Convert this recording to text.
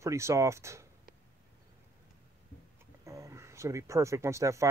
Pretty soft. It's going to be perfect once that